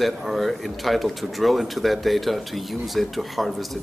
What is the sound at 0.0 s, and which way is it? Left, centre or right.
Speech, centre.